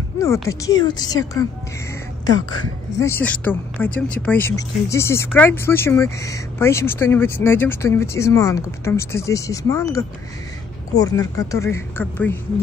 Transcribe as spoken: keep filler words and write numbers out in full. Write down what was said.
Ну, вот такие вот всякое. Так, знаете что, пойдемте поищем что-нибудь. Здесь есть, в крайнем случае, мы поищем что-нибудь, найдем что-нибудь из манго, потому что здесь есть манго корнер, который как бы.